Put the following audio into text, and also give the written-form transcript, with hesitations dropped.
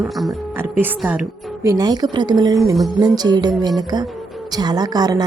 అర్పిస్తారు. వినాయక ప్రతిమలను నిమగ్నం చేయడం వెనుక చాలా కారణాలు.